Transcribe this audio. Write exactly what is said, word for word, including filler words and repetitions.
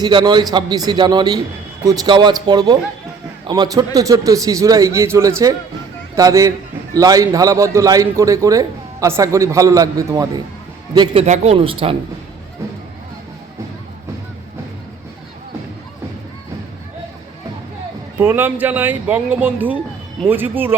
জানুয়ারি, ছাব্বিশে জানুয়ারি কুচকাওয়াজ পর্ব। আমার ছোট্ট ছোট্ট শিশুরা এগিয়ে চলেছে তাদের লাইন, ঢালাবদ্ধ লাইন করে করে। আশা করি ভালো লাগবে তোমাদের, দেখতে থাকো অনুষ্ঠান। প্রণাম জানাই বঙ্গবন্ধু মুজিবুর।